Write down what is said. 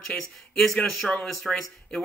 Chase is going to struggle in this race. It